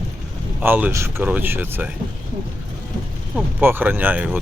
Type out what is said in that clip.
Але ж, коротше, цей. Ну, поохраняю його.